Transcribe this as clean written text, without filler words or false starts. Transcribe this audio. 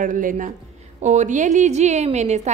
कर लेना। और ये लीजिए, मैंने।